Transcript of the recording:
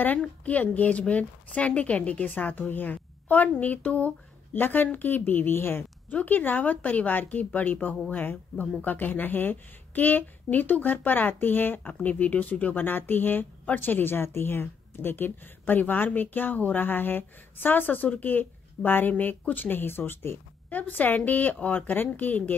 करण की engagement Sandy candy के साथ हुई है और नीतू लखन की बीवी है, जो कि रावत परिवार की बड़ी बहू है। भम्मू का कहना है कि नीतू घर पर आती है, अपनी वीडियो स्टूडियो बनाती है और चली जाती है, लेकिन परिवार में क्या हो रहा है, सास ससुर के बारे में कुछ नहीं सोचती। जब सैंडी और करण की।